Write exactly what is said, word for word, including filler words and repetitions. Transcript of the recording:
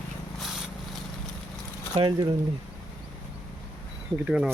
కాయలు చూడండి, గిట్టుగా.